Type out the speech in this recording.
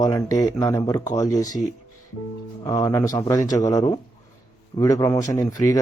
కావాలంటే నా నెంబర్కి కాల్ చేసి నన్ను సంప్రదించగలరు. వీడియో ప్రమోషన్ నేను ఫ్రీగా.